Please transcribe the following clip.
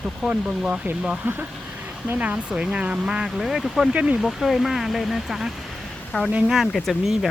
ทุกคนเบิ่งบ่เห็นบ่ แม่น้ำสวยงามมากเลย ทุกคนแค่นี้บ่เคยมาเลยนะจ๊ะ เขาในงานก็จะมีแบบ